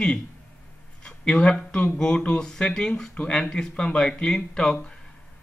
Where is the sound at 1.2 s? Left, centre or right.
Centre.